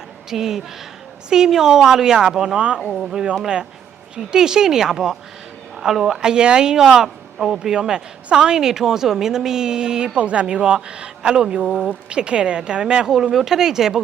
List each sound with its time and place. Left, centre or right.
0.3 s speech: centre
2.6 s speech: right
4.1 s speech: centre